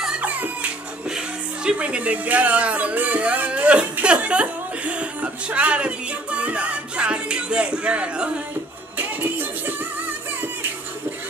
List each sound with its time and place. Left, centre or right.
0.2 s speech: centre
8.9 s music: right